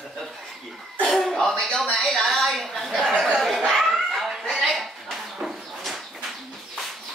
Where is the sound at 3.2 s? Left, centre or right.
Centre.